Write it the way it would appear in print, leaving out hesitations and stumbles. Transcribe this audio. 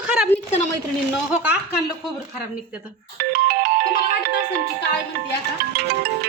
खराब निघतं ना मैत्रिणींनो, हो का? अक्कांना खोबरं खराब निघतं. तर तुम्हाला वाटत असेल की काय म्हणते आता.